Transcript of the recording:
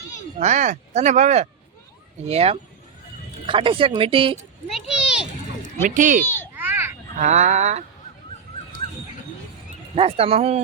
હા, તને ભાવે એમ? ખાટી છે કે મીઠી? મીઠી. હા. નાસ્તામાં હું?